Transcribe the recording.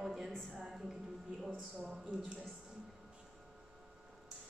Audience, I think it will be also interesting.